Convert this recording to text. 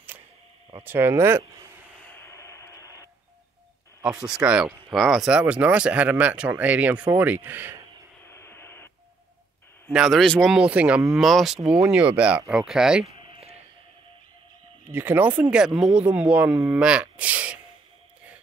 I'll turn that off the scale. Wow, so that was nice. It had a match on 80 and 40. Now there is one more thing I must warn you about, okay? You can often get more than one match.